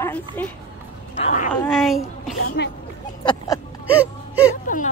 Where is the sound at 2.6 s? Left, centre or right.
Left.